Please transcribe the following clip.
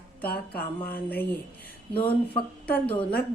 लागता कामा नये. लोन फक्त दोनच.